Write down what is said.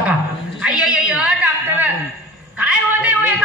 अय्यो डॉक्टर, काय होते?